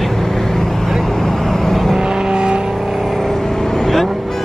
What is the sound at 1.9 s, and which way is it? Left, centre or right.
Vehicle, right.